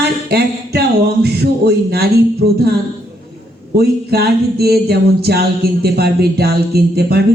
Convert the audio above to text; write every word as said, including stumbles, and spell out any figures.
একটা অংশ ওই নারী প্রধান ওই কার্ড দিয়ে যেমন চাল কিনতে পারবে, ডাল কিনতে পারবে।